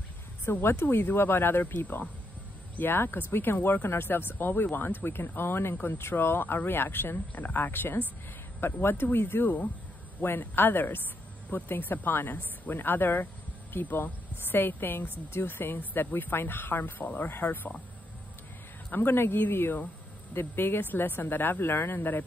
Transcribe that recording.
So what do we do about other people? Yeah, because we can work on ourselves all we want. We can own and control our reaction and our actions. But what do we do when others put things upon us, when other people say things, do things that we find harmful or hurtful? I'm going to give you the biggest lesson that I've learned and that I